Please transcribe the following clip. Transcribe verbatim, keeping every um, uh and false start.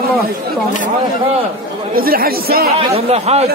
انزل يا حاج ساعة. يلا يا حاج.